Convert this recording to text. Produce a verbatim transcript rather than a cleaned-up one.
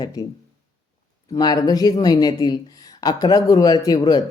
मार्गशीर्ष महिन्यातील अकरा गुरुवारचे व्रत.